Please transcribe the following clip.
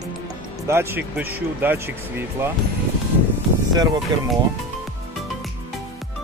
Датчик дощу, датчик світла, сервокермо.